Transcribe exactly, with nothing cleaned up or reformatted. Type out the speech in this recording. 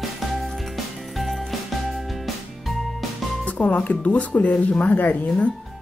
Coloque duas colheres de margarina.